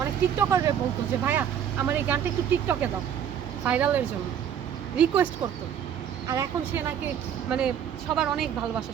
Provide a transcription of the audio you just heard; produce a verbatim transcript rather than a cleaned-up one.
অনেক টিকটকাররে বলতো যে ভাইয়া আমার এই গানটা একটু টিকটকে দাও ভাইরালের জন্য, রিকোয়েস্ট করতো। আর এখন সে নাকি মানে সবার অনেক ভালোবাসা।